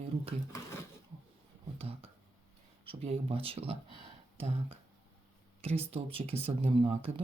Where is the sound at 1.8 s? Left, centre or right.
Right.